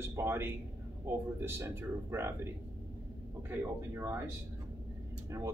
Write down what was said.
Body over the center of gravity. Okay, open your eyes, and we'll